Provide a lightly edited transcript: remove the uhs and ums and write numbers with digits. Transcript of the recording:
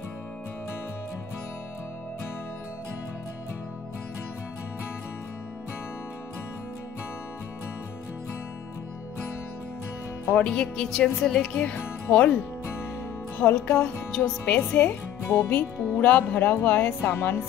और ये किचन से लेके हॉल का जो स्पेस है वो भी पूरा भरा हुआ है सामान।